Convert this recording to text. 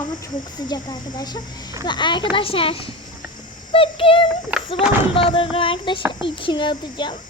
Ama çok sıcak arkadaşlar. Ve arkadaşlar bakın, su balonu doldurdum arkadaşlar. İçine atacağım.